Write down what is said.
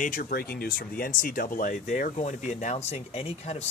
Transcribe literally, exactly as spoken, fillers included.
Major breaking news from the N C double A. They are going to be announcing any kind of